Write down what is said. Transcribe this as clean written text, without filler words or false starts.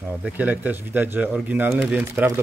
No, dekielek też widać, że oryginalny, więc prawdopodobnie.